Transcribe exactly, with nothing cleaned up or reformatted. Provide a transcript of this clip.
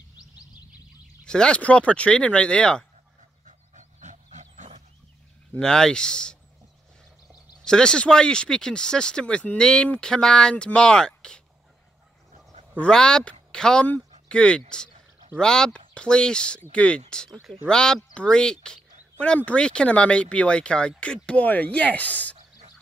So that's proper training right there. Nice. So this is why you should be consistent with name, command, mark. Rab, come, good. Rab, place, good. Okay. Rab, break. When I'm breaking him, I might be like a good boy, yes.